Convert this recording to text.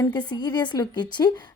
Serious look ఇచ్చి.